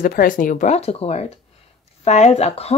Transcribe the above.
The person you brought to court, files a